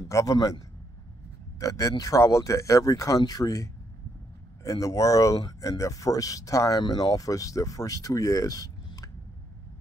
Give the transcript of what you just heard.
Government that didn't travel to every country in the world in their first time in office, their first 2 years.